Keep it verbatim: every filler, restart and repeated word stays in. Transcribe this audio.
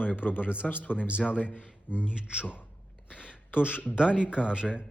Про Боже Царство не взяли нічого. Тож далі каже.